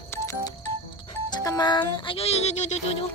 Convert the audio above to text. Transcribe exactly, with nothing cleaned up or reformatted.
잠깐만. 아유유유유유유.